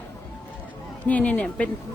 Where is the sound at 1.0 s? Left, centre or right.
Centre.